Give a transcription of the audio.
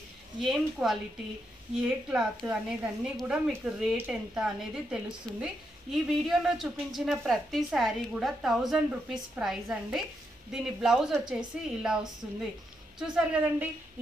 ఏం క్వాలిటీ, ఏ క్లాత్ అనేది అన్నీ కూడా మీకు రేట్ ఎంత అనేది తెలుస్తుంది. ఈ వీడియోలో చూపించిన ప్రతి శారీ కూడా 1000 రూపీస్ ప్రైస్ అండి. దీని బ్లౌజ్ వచ్చేసి ఇలా వస్తుంది. చూసారు కదండి.